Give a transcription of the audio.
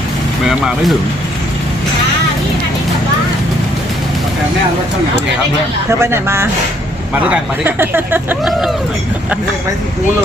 ไม่งั้นมาไม่ถึง โอเคครับเพื่อน เธอไปไหนมา มาด้วยกันมาด้วยกัน ไปที่กูเลย